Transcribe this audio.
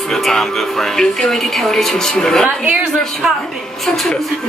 Good time, good friends. 롯데월드 타워를 중심으로 My ears are popping. 서초호수.